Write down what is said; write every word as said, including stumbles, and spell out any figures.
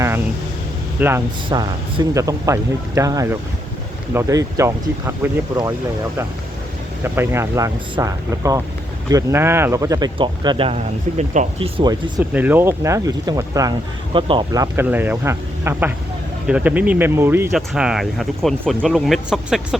าน ลางสาดซึ่งจะต้องไปให้ได้เรา เราได้จองที่พักไว้เรียบร้อยแล้วจ้ะ จะไปงานลางสาดแล้วก็เดือนหน้าเราก็จะไปเกาะกระดาน ซึ่งเป็นเกาะที่สวยที่สุดในโลกนะ อยู่ที่จังหวัดตรังก็ตอบรับกันแล้วค่ะอ่ะไป เดี๋ยวเราจะไม่มี memory จะถ่ายค่ะทุกคนฝนก็ลงเม็ดซอกแซกซอก